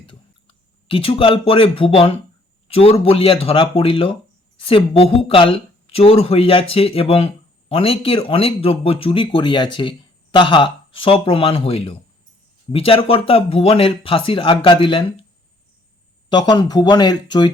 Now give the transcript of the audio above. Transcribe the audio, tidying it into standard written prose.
কিছুকাল পরে ভুবন চোর বলিয়া ধরা পড়িল। সে বহুকাল চোর হইয়াছে এবং অনেকের অনেক দ্রব্য চুরি করিয়াছে, তাহা সপ্রমাণ হইল। বিচারকর্তা ভুবনের ফাঁসির আজ্ঞা দিলেন। তখন ভুবনের।